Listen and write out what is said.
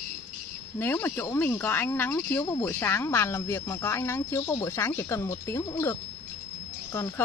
Nếu mà chỗ mình có ánh nắng chiếu vào buổi sáng, bàn làm việc mà có ánh nắng chiếu vào buổi sáng chỉ cần 1 tiếng cũng được. Còn không.